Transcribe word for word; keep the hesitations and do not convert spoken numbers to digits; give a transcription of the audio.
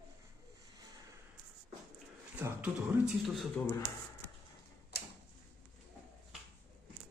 Так, тут горить світло, все добре.